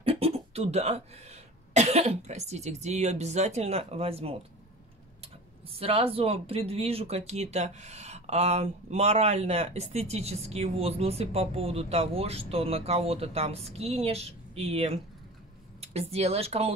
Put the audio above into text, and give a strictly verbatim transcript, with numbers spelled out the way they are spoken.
Туда, простите, где ее обязательно возьмут. Сразу предвижу какие-то а, морально-эстетические возгласы по поводу того, что на кого-то там скинешь и сделаешь кому-то.